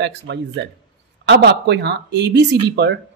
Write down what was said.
XYZ। अब आपको यहाँ ABCD पर